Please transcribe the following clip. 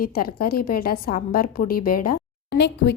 ತರಕಾರಿ ಬೇಡ, ಸಾಂಬಾರು ಪುಡಿ ಬೇಡ. ಕ್ವಿಕ್.